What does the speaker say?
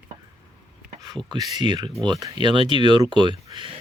Фокусируй. Вот, я надів його рукою.